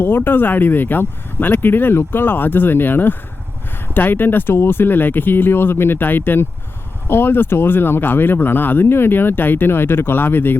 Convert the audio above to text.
Photos add ചെയ്തേക്കാം. നല്ല കിടിലൻ ലുക്കുള്ള വാച്ചസ് തന്നെയാണ്. ടൈറ്റന്റെ സ്റ്റോഴ്സിൽ ലൈക്ക് ഹീലിയോസ് പിന്നെ Titan all the സ്റ്റോഴ്സിൽ നമുക്ക് അവൈലബിൾ ആണ്. അതിന് വേണ്ടിയാണ് ടൈറ്റനുമായിട്ടൊരു കൊളാബ് ചെയ്തേക്കുന്നത്.